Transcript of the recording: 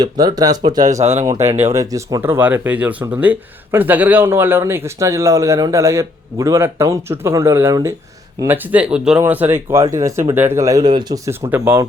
చెప్తున్నారు. Transport charges అదనంగా ఉంటాయండి. ఎవరైతే తీసుకుంటారో వారే పే చేయాల్సి ఉంటుంది. ఫ్రెండ్స్, దగ్గరగా ఉన్న వాళ్ళు ఎవరైనా ఈ కృష్ణా జిల్లా వాళ్ళు కానివ్వండి, అలాగే గుడివాడ టౌన్ చుట్టుపక్కల ఉండే వాళ్ళు కానివ్వండి, నచ్చితే దూరం ఉన్నా సరే క్వాలిటీ నచ్చితే మీరు డైరెక్ట్గా లైవ్ లెవెల్ చూసి తీసుకుంటే బాగుంటుంది.